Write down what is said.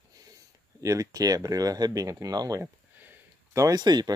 Ele quebra, ele arrebenta, ele não aguenta. Então é isso aí. Pra